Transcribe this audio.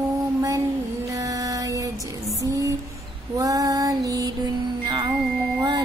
La yajzi walidun 'an.